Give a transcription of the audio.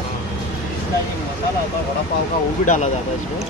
इसका ये मसाला होता है वड़ा पाव का, वो भी डाला जाता है इसमें।